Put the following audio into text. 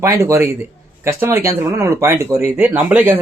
Point குறையுது. Customer cancel பண்ணால் நம்மளுக்கு பாயிண்ட் குறையுது. நம்மளே கேன்சல்.